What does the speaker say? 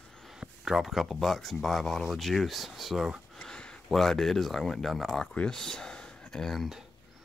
Drop a couple bucks and buy a bottle of juice. So what I did is I went down to Aqueous and